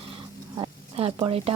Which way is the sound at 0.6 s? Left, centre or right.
Right.